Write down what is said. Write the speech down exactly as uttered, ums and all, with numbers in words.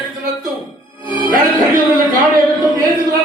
നത്തു. ಗಾಡಿ ಗಾಡಿ.